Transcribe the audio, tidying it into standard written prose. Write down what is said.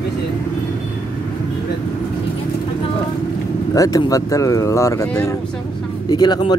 Tempat telur katanya. Iki lah kamu.